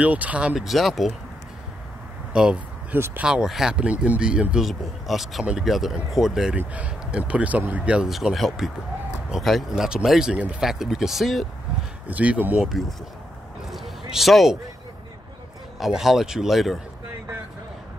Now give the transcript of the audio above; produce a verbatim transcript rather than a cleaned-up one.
Real-time example of his power happening in the invisible, us coming together and coordinating and putting something together that's gonna help people, okay? And that's amazing. And the fact that we can see it is even more beautiful. So I will holler at you later.